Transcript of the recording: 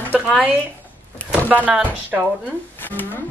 Drei Bananenstauden.